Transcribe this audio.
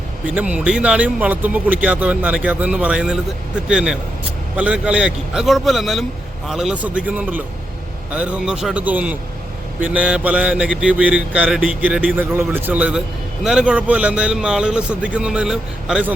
പിന്നെ മുടിയും താടിയും വളർത്തുമ്പോൾ കുളിക്കാത്തവൻ നനയ്ക്കാത്തവൻ എന്ന് പറയുന്നതിൽ തെറ്റ് തന്നെയാണ്. പലരും കളിയാക്കി, അത് കുഴപ്പമില്ല. എന്നാലും ആളുകൾ ശ്രദ്ധിക്കുന്നുണ്ടല്ലോ, അതൊരു സന്തോഷമായിട്ട് തോന്നുന്നു. പിന്നെ പല നെഗറ്റീവ് പേര് കരടി കിരടി എന്നൊക്കെയുള്ള വിളിച്ചുള്ളത്, എന്നാലും കുഴപ്പമില്ല. എന്തായാലും ആളുകൾ ശ്രദ്ധിക്കുന്നുണ്ടെങ്കിലും അറിയാൻ.